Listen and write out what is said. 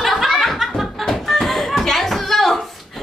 全是肉。